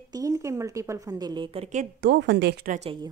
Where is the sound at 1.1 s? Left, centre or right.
Right.